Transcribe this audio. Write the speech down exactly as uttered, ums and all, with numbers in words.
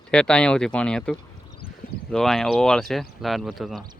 ઠેઠ અહીંયા સુધી પાણી હતું. જો અહીંયા ઓવાળ છે લાડ બધો તો.